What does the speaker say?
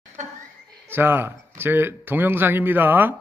자, 제 동영상입니다.